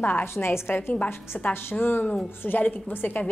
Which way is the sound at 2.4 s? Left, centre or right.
Left.